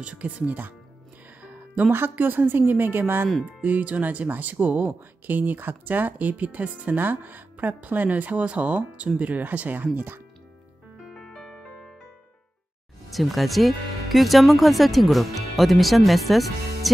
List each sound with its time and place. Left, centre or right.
0.0 s speech: right
1.4 s music: right
1.9 s speech: right
3.4 s speech: right
9.9 s speech: right
11.1 s music: centre
13.1 s speech: centre